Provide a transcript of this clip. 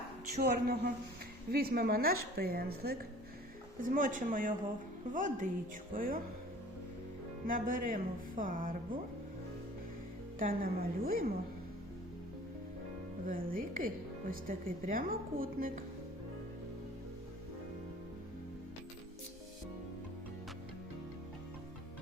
Чорного. Візьмемо наш пензлик, змочимо його водичкою, наберемо фарбу та намалюємо великий ось такий прямокутник.